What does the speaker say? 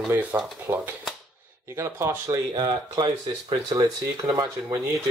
Remove that plug. You're going to partially close this printer lid, so you can imagine when you do